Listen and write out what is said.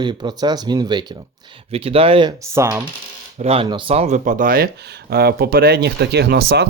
Процес він викинув. Викидає сам, реально сам випадає. Попередніх таких насадках.